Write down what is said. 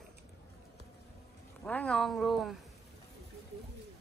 Quá ngon luôn.